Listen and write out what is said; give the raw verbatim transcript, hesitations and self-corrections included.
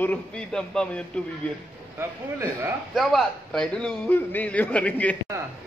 Huruf P tanpa menyentuh bibir. Tak boleh lah. Coba try dulu. Ni lima ringgit.